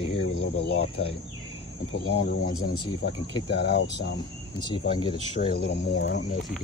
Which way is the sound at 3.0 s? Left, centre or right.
Left.